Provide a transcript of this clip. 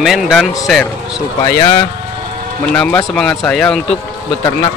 Komen dan share supaya menambah semangat saya untuk beternak.